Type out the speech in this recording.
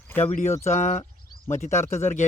त्या व्हिडिओचा मतितार्थ जर घ्यायचा.